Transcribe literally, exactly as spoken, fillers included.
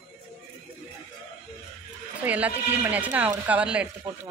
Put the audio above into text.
So எல்லாத்தையும் clean பண்ணியாச்சு. நான் ஒரு கவரில் எடுத்து போட்டுருவேன்.